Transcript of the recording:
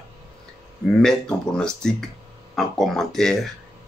Mets ton pronostic en commentaire.